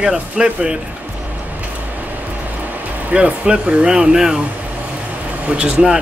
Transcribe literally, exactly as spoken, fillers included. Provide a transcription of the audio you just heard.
Gotta flip it. You gotta flip it around now, which is not